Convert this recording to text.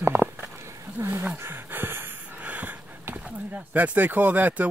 That's, they call that,